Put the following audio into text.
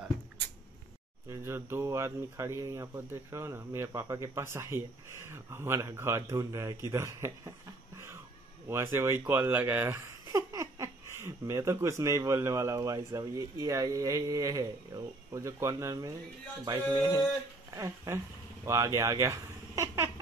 ये जो दो आदमी खड़ी है यहाँ पर देख रहे हो ना, मेरे पापा के पास आई है, हमारा घर ढूंढ रहा है किधर है। वहां से वही कॉल लगाया। मैं तो कुछ नहीं बोलने वाला हूँ भाई साहब। ये है वो जो कॉर्नर में बाइक में है, वो आ गया आ गया।